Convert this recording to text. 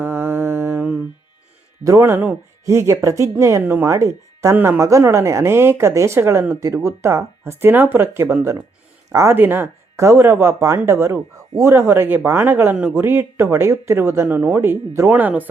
ದ್ರೋಣನು ಹೀಗೆ ಪ್ರತಿಜ್ಞೆಯನ್ನು ಮಾಡಿ ತನ್ನ ಮಗನೊಡನೆ ಅನೇಕ ದೇಶಗಳನ್ನು ತಿರುಗುತ್ತಾ ಹಸ್ತಿನಾಪುರಕ್ಕೆ ಬಂದನು. ಆ ದಿನ ಕೌರವ ಪಾಂಡವರು ಊರ ಹೊರಗೆ ಬಾಣಗಳನ್ನು ಗುರಿಯಿಟ್ಟು ಹೊಡೆಯುತ್ತಿರುವುದನ್ನು ನೋಡಿ ದ್ರೋಣನು.